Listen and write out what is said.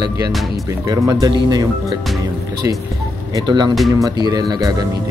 Lagyan ng ipin. Pero madali na yung part na yun kasi ito lang din yung material na gagamitin.